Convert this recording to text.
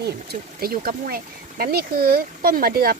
นี่จะอยู่กับห้วย แบบนี้คือต้นมะเดื่อ